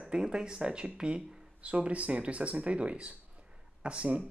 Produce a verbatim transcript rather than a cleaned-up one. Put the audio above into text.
setenta e sete pi sobre cento e sessenta e dois. Assim,